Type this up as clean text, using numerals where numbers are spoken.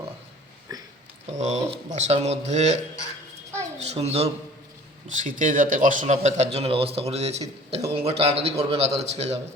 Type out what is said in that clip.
তো বাসার মধ্যে সুন্দর শীতে যাতে কষ্ট না পায় তার জন্য ব্যবস্থা করে দিয়েছি। এরকম করে টানাটানি করবে না, তাহলে ছিঁড়ে যাবে।